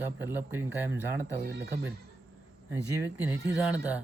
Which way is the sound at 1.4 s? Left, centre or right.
Right.